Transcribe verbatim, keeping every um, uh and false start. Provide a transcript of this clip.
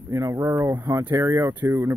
You know, rural Ontario to